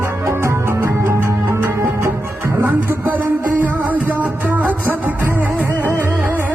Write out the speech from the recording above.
رنگ برنگیاں یاداں چھڈ کے۔